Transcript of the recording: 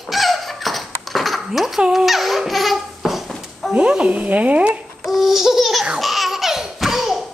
Where? Where?